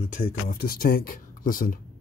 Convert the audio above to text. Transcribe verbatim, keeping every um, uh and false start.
Take off this tank. Listen.